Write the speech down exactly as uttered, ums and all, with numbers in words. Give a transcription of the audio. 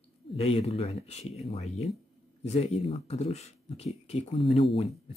لا يدل على شيء معين، زائد ما نقدروش كيكون منون.